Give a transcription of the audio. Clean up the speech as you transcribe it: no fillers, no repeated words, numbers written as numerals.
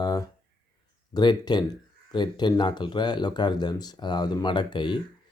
Great 10 ஆக்கள்ற லொக்காரிதம்ஸ், அதாவது மடக்கை.